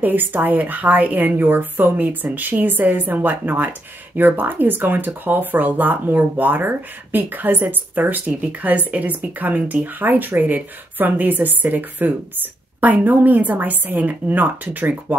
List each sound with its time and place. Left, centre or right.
0.0 s speech: right